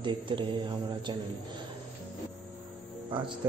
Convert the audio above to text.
देखते रहिए हमारा चैनल। आज तक।